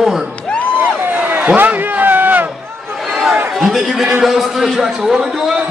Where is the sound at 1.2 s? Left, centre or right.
Right.